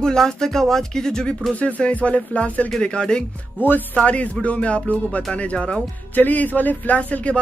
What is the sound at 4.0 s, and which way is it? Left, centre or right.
Speech, left.